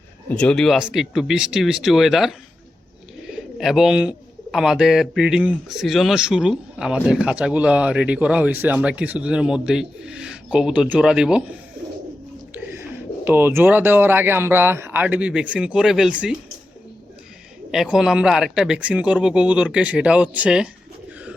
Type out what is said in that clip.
যদিও আজকে একটু বৃষ্টি বৃষ্টি ওয়েদার এবং আমাদের ব্রিডিং সিজনও শুরু, আমাদের খাঁচাগুলো রেডি করা হয়েছে। আমরা কিছুদিনের মধ্যেই কবুতর জোড়া দিব। তো জোড়া দেওয়ার আগে আমরা আরডিবি ভ্যাকসিন করে ফেলছি। এখন আমরা আরেকটা ভ্যাকসিন করব কবুতরকে, সেটা হচ্ছে